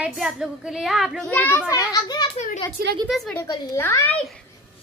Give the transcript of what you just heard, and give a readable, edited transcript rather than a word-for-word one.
भी आप लोगों के लिए, आप लोगों ने दोबारा। अगर आपको वीडियो अच्छी लगी तो इस वीडियो को लाइक।